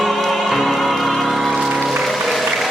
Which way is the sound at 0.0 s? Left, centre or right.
Centre.